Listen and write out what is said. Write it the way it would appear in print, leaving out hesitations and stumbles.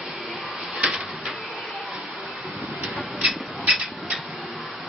(no speech)